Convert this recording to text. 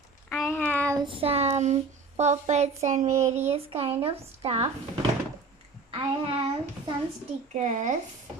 I have some poppets and various kind of stuff. I have some stickers.